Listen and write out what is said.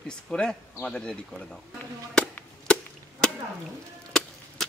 Piece করে আমাদের ready করে দাও।